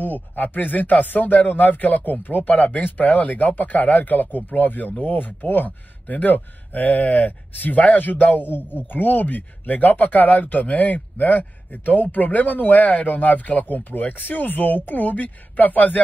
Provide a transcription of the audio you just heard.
A apresentação da aeronave que ela comprou, parabéns pra ela, legal pra caralho que ela comprou um avião novo, porra, entendeu? Se vai ajudar o clube, legal pra caralho também, né? Então o problema não é a aeronave que ela comprou, é que se usou o clube pra fazer